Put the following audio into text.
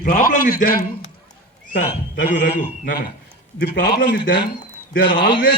Problem with them, sir, Raghu, Nana. The problem with them, they are always.